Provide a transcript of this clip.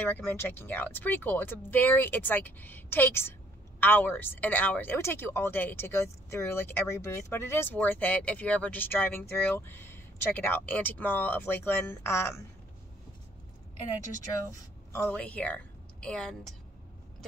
Recommend checking it out. It's pretty cool. It's like, takes hours and hours. It would take you all day to go through like every booth, but it is worth it if you're ever just driving through. Check it out. Antique Mall of Lakeland. And I just drove all the way here, and